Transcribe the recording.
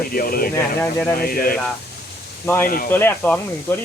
ทีเดียวเลย เนี่ยจะได้ไม่เสียเวลา นอยนี่ตัวแรก2-1ตัวที่